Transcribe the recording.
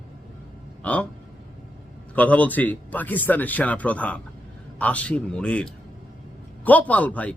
হ্যাঁ? কথা বলছি পাকিস্তানের সেনা প্রধান আসিম মুনির। কপাল ভাই।